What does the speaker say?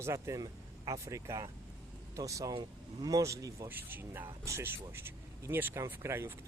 Poza tym Afryka to są możliwości na przyszłość. I mieszkam w kraju, w